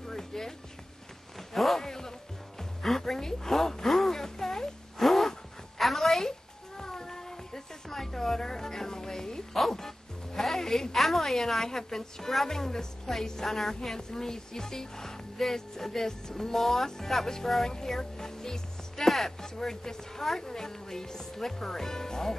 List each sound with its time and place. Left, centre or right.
0.0 s music: centre
1.5 s zipper: centre
1.8 s zipper: centre
2.8 s a sound: centre
6.8 s music: centre
7.9 s a sound: centre
9.5 s music: centre
12.4 s speech: centre
16.5 s a woman's voice: centre